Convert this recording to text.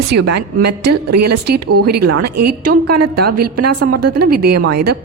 Bank, metal, real estate ഓഹരികളാണ് ഏറ്റവും കനത്ത വിൽപ്പനാ സമ്മർദ്ദത്തിന് വിധേയമായത്.